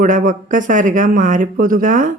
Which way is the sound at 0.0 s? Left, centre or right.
Right.